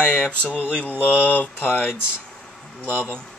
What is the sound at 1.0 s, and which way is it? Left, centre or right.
Mantra, left.